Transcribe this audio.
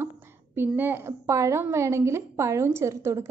പിന്നെ പഴം വേണമെങ്കിൽ പഴവും ചേർത്ത് കൊടുക്കാം.